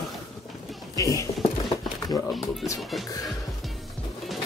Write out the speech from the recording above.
I'll move this real quick.